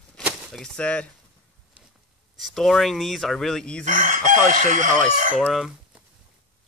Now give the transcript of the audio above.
Like I said, storing these are really easy. I'll probably show you how I store them.